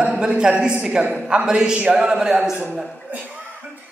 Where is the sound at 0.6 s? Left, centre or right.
Centre.